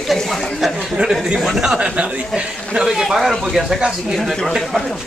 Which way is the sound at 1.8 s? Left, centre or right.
Centre.